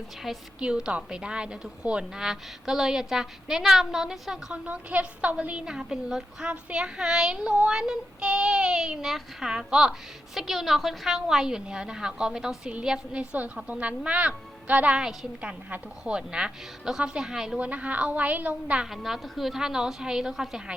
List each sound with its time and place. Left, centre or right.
0.3 s a woman's voice: centre
4.5 s a woman's voice: centre
17.7 s a woman's voice: centre
18.9 s a woman's voice: centre